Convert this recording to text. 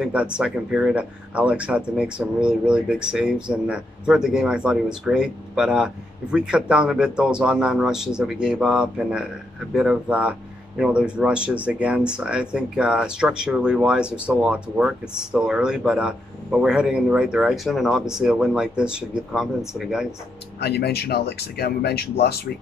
Think that second period, Alex had to make some really, really big saves, and throughout the game, I thought he was great. But if we cut down a bit those on-man rushes that we gave up and a bit of those rushes against, I think structurally wise, there's still a lot to work. It's still early, but we're heading in the right direction, and obviously a win like this should give confidence to the guys. And you mentioned Alex again. We mentioned last week.